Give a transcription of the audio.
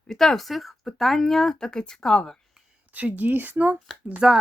Вітаю всіх! Питання таке цікаве. Чи дійсно за